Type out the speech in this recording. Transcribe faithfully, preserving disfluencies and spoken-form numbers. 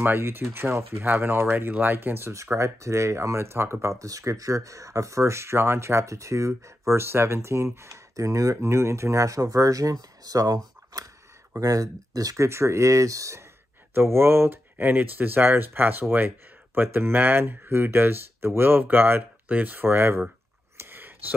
My YouTube channel. If you haven't already, like and subscribe. Today, I'm going to talk about the scripture of First John chapter two, verse seventeen, the New, New International Version. So we're going to, the scripture is, the world and its desires pass away, but the man who does the will of God lives forever. So